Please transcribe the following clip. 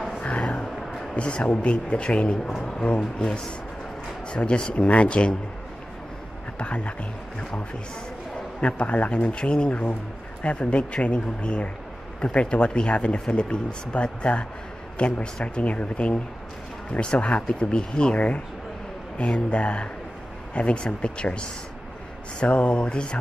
This is how big the training room is. So just imagine, napakalaki ng office. Napakalaki ng training room. We have a big training room here compared to what we have in the Philippines. But again, we're starting everything. We're so happy to be here and having some pictures. So this is how